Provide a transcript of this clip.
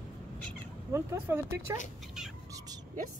You want pose for the picture? Yes.